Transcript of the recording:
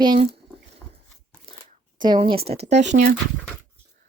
Tył niestety też nie.